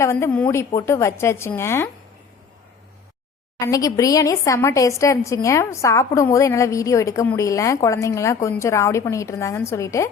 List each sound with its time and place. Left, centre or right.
0.0 s speech: centre
3.6 s speech: centre